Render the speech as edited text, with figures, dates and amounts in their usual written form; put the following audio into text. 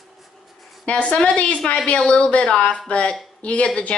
Now some of these might be a little bit off, but you get the